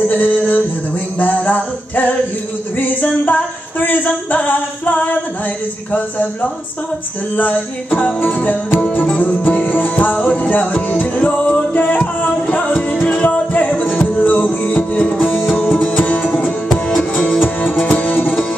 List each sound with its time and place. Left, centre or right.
0.1 s music: left
5.9 s speech: left
7.3 s music: left
10.1 s speech: left
10.5 s music: left
15.1 s music: left
15.5 s music: left; by 17.4 s centre
17.7 s music: left